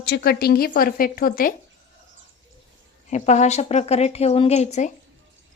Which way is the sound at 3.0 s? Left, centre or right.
Left.